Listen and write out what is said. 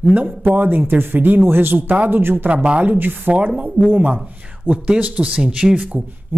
não podem interferir no resultado de um trabalho de forma alguma. O texto científico